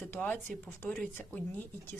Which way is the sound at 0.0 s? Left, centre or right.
Left.